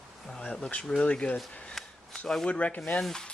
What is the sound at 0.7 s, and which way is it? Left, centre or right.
Speech, centre.